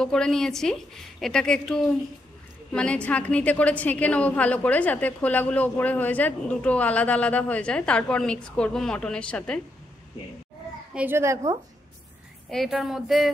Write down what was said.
করে নিয়েছি, এটাকে একটু মানে ছাঁকনিতে করে ছেঁকে নেবো ভালো করে, যাতে খোলাগুলো ওপরে হয়ে যায়, দুটো আলাদা আলাদা হয়ে যায়। তারপর মিক্স করব মটনের সাথে। এই যে দেখো, এইটার মধ্যে